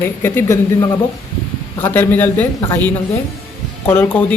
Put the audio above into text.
Negative, ganun din mga bok. Naka-terminal din, nakahinang din. Color coding.